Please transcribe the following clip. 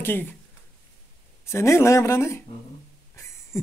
Aqui. Você nem lembra, né? Uhum.